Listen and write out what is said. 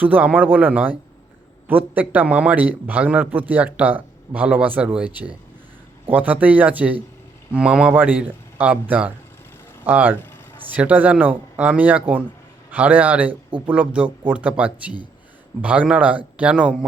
শুধু আমার বলে নয়, প্রত্যেকটা মামারই ভাগনার প্রতি একটা ভালোবাসা রয়েছে। কথাতেই আছে মামাবাড়ির আবদার, আর সেটা যেন আমি এখন হাড়ে হাড়ে উপলব্ধ করতে পারছি। ভাগনারা কেন।